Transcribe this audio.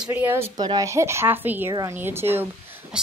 Videos, but I hit half a year on YouTube. I